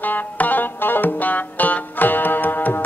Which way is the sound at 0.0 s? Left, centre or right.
Left.